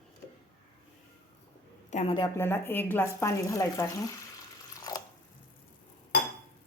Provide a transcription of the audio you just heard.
त्यामध्ये आपल्याला 1 ग्लास पाणी घालायचं आहे.